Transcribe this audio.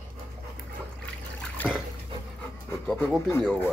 O top pegou o pneu agora.